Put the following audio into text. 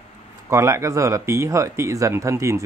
Còn lại các giờ là Tý, Hợi, Tỵ, Dần, Thân, Thìn.